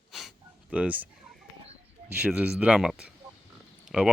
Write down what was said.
To jest... Dzisiaj to jest dramat.